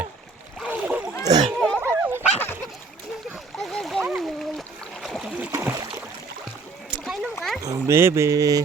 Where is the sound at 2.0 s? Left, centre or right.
Right.